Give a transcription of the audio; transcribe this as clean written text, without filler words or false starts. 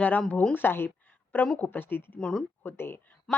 राजाराम भोंग साहेब प्रमुख उपस्थिती म्हणून होते.